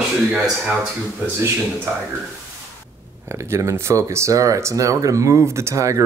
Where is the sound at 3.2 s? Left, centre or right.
Right.